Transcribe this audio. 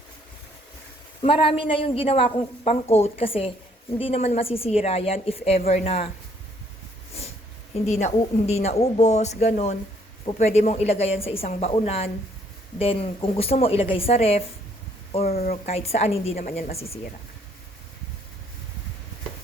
Marami na yung ginawa kong pang-coat kasi hindi naman masisira yan if ever na hindi naubos, ganun. Pwede mong ilagay yan sa isang baunan. Then, kung gusto mo, ilagay sa ref or kahit saan, hindi naman yan masisira.